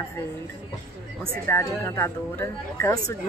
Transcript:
Aveiro, uma cidade encantadora. Canso